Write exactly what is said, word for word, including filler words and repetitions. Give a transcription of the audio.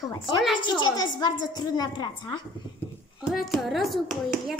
Jak widzicie, to jest bardzo trudna praca. Ola to rozłupuj, ja.